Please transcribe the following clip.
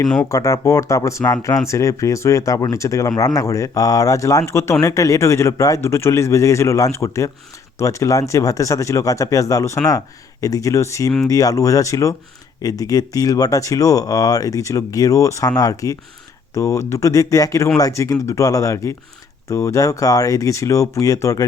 নখ কাটার পর তারপর স্নান টান সেরে ফ্রেশ হয়ে তারপর নিচেতে গেলাম রান্নাঘরে। আর আজ লাঞ্চ করতে অনেকটা লেট হয়ে গেছিলো, প্রায় 2:40 বেজে গেছিলো লাঞ্চ করতে। তো আজকে লাঞ্চে ভাতের সাথে ছিল কাঁচা পেঁয়াজ দিয়ে আলু সানা, এদিকে ছিল শিম দিয়ে আলু ভাজা ছিল, এদিকে তিল বাটা ছিল, আর এদিকে ছিল গেরো সানা আর কি। তো দুটো দেখতে একই রকম লাগছে কিন্তু দুটো আলাদা আর কি। তো যাই হোক, আর এদিকে ছিল পুঁইয়ের তরকারি।